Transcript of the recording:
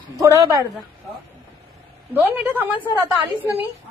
थोडा वेळ बाहेर जा. 2 मिनिटं थांबा सर, आता आलीच ना मी.